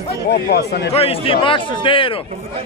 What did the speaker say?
Opasan je. Koji si ti baksuz, Dero?